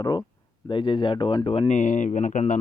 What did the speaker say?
దయచేసి అటువంటివన్నీ వినకండి.